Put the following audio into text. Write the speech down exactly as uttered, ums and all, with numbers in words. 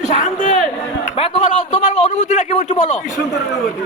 ভাই, তোমার তোমার অনুভূতিটা কি একটু বলো। সুন্দর অনুভূতি।